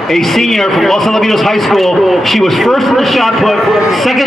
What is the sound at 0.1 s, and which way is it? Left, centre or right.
A man's voice, centre.